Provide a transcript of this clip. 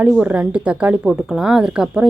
ஒரு 2 தக்காளி போட்டுக்கலாம். அதுக்கப்புறம்.